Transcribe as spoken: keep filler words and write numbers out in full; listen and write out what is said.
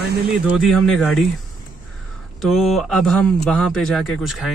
Finally धो दी हमने गाड़ी, तो अब हम वहाँ पे जाके कुछ खाएंगे।